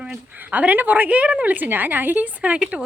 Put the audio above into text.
അവരെന്നെ പുറകേടെന്ന് വിളിച്ചു. ഞാൻ നൈസായിട്ട്.